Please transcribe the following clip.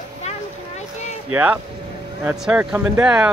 Yep, that's her coming down.